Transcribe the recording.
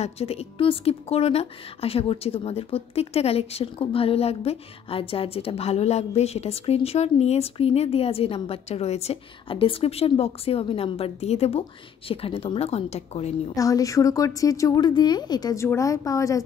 লাগছে, তো একটু স্কিপ করো না। আশা করছি তোমাদের প্রত্যেকটা কালেকশন খুব ভালো লাগবে। আর যার যেটা ভালো লাগবে সেটা স্ক্রিনশট নিয়ে স্ক্রিনে দেওয়া যে নাম্বারটা রয়েছে আর ডিসক্রিপশান বক্সেও আমি নাম্বার দিয়ে দেবো, সেখানে তোমরা কন্ট্যাক্ট করে নিও। তাহলে শুরু করছি চূড় দিয়ে। এটা জোড়ায় পাওয়া যাচ্ছে।